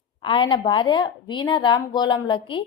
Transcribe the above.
ఆయన భార్య వీణా రామ్గోలంలకి.